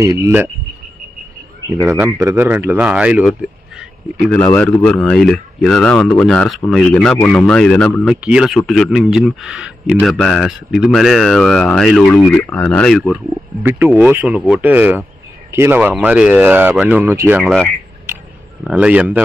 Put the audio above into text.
இல்லை. இதில் தான் பிரதர் ரெண்டில் தான் ஆயில் வருது. இதில் வருது பாருங்க ஆயில். இதை தான் வந்து கொஞ்சம் அரெஸ்ட் பண்ணோம். இதுக்கு என்ன பண்ணோம்னா, இது என்ன பண்ணோம்னா கீழே சொட்டு சொட்டுன்னு இன்ஜின் இந்த இது மேலே ஆயில் ஒழுகுது. அதனால் இதுக்கு ஒரு பிட்டு ஓஸ் ஒன்று போட்டு கீழே வர மாதிரி பண்ணி ஒன்று வச்சுக்காங்களே. அதனால் எந்த